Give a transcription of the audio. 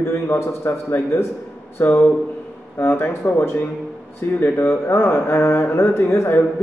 Doing lots of stuff like this. So thanks for watching. See you later. Another thing is I will